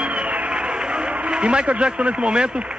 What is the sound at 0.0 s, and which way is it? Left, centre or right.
Music, right.